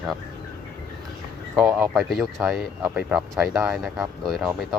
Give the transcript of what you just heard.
ครับ ก็เอาไปประยุกต์ใช้เอาไปปรับใช้ได้นะครับ โดยเราไม่ต้อง